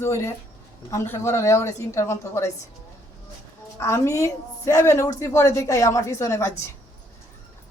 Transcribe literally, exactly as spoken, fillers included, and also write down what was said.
ধরে আমরা পড়ালেখা করেছি, ইন্টার পর্যন্ত পড়াইছি। আমি সেভেনে উঠছি, পরে দেখি আমার পিছনে বাজছে।